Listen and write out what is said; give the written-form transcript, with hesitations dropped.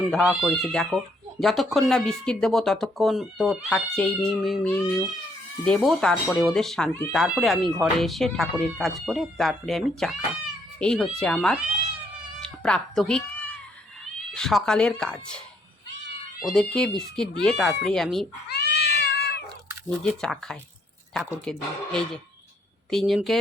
ধাওয়া করেছে। দেখো, যতক্ষণ না বিস্কিট দেবো ততক্ষণ তো থাকছে এই mu mu mu mu. দেবো, তারপরে ওদের শান্তি। তারপরে আমি ঘরে এসে ঠাকুরের কাজ করে তারপরে আমি চা খাই। এই হচ্ছে আমার প্রাত্যহিক সকালের কাজ। ওদেরকে বিস্কিট দিয়ে তারপরেই আমি নিজে চা খাই ঠাকুরকে দিয়ে। এই যে তিনজনকে।